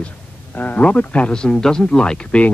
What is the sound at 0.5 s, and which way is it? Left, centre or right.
Speech, left.